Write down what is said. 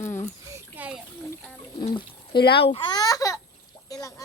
Kaya. Hilaw. Ah! Ilang.